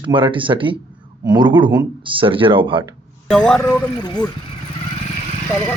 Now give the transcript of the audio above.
मराठीसाठी मुरगुडहून सर्जेराव भाट. जव्हार रोड, मुरगुड तालुका.